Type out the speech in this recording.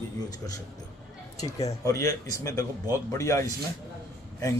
Use कर सकते हो। ठीक है। और ये इसमें देखो बहुत बढ़िया इसमें।